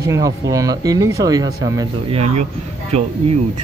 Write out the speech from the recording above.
信号芙蓉的106一号小面组依然有915。